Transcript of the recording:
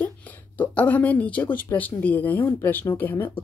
तो अब हमें नीचे कुछ प्रश्न दिए गए हैं, उन प्रश्नों के हमें।